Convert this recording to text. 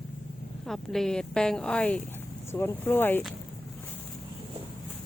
อัปเดตแปลงอ้อย สวนกล้วย